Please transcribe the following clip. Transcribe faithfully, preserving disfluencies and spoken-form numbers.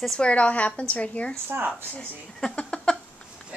Is this where it all happens, right here? Stop, Susie.